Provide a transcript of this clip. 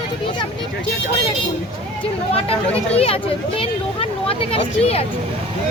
দিয়েছে, আপনি চেক করে দেখুন যে নোয়াটার মধ্যে কি আছে, প্লেন লোহার নোয়াতে কেন কি আছে।